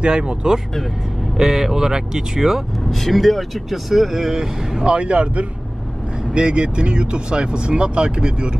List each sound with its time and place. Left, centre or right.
0.0 s speech: right
1.3 s speech: centre
2.9 s speech: centre
4.8 s speech: right
6.3 s speech: right